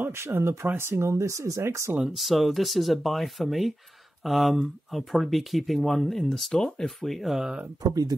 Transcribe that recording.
And the pricing on this is excellent. So this is a buy for me. I'll probably be keeping one in the store if we probably the